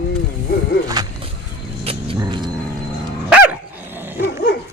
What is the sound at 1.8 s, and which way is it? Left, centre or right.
Vehicle, centre.